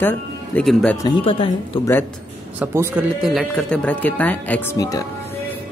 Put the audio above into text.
लेकिन ब्रेथ नहीं पता है, तो ब्रेथ सपोज कर लेते हैं, लेट करते हैं ब्रेथ कितना है, x metre.